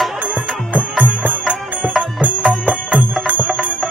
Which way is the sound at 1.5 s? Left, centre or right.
Right.